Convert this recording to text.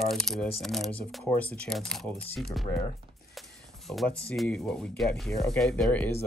For this, and there's of course the chance to pull the secret rare. But let's see what we get here. Okay, there is